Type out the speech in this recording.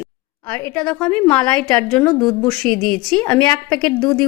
আর এটা দেখো আমি মালাইটার জন্য দুধ বসিয়ে দিয়েছি। আমি এক প্যাকেট দুধ।